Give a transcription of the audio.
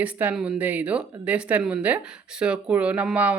ದೇವಸ್ಥಾನ ಮುಂದೆ ಇದು ದೇವಸ್ಥಾನ ಮುಂದೆ. ಸೊ ನಮ್ಮ.